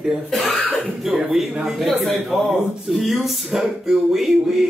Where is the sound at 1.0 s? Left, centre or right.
Centre.